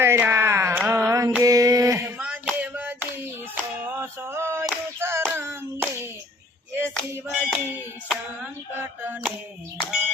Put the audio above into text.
અંગે. મહાદેવજી સો સો સરંગે, એ શિવજી સંકટને.